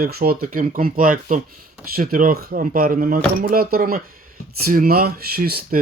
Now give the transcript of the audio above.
Якщо таким комплектом з 4 амперними акумуляторами, ціна 6.